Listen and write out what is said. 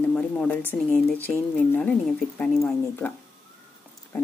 இந்த மாதிரி மாடல்ஸ் நீங்கள் எந்த செயின் வேணுனாலும் நீங்கள் ஃபிட் பண்ணி வாங்கிக்கலாம்.